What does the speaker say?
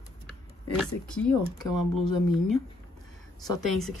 Esse aqui, ó, que é uma blusa minha. Só tem esse aqui.